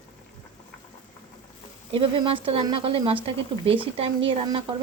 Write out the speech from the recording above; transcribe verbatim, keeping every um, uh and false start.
এভাবে মাছটা রান্না করলে মাছটাকে একটু বেশি টাইম নিয়ে রান্না করবেন।